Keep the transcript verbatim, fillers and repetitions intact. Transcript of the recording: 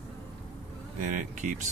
And it keeps.